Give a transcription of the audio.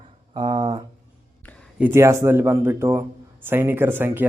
ಇತಿಹಾಸದಲ್ಲಿ ಬಂದುಬಿಟ್ಟು ಸೈನಿಕರ ಸಂಖ್ಯೆ.